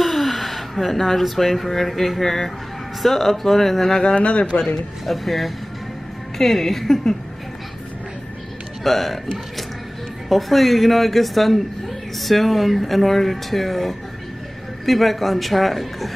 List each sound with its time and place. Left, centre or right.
0.0 s speech: centre
4.0 s speech: left
4.5 s speech: centre
5.0 s speech: centre
8.8 s speech: centre